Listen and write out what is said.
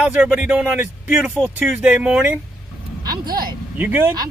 How's everybody doing on this beautiful Tuesday morning? I'm good. You good? I'm